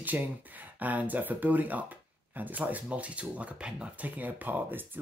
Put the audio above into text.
Teaching and for building up. And it's like this multi-tool, like a penknife, taking it apart. There's